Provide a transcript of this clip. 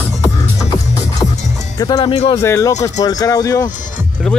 ¿Qué tal, amigos de Locos por el Car Audio? Les voy